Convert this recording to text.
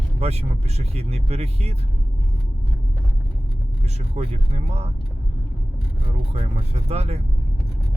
Бачимо пішохідний перехід. Пішоходів нема. Рухаємося далі.